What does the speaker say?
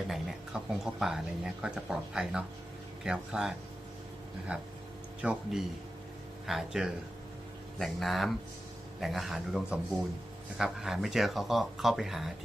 ไหนเนี่ยเข้าป่าอะไรเงี้ยก็จะปลอดภัยเนาะแคล้วคลาด นะครับ โชคดี หาเจอ แหล่งน้ำ แหล่งอาหารอุดมสมบูรณ์นะครับ หาไม่เจอเขาก็เข้าไปหา